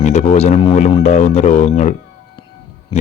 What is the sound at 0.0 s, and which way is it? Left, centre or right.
Speech, left.